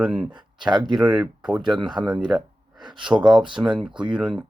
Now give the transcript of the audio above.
자기를 보전하느니라. 소가 없으면 구유는.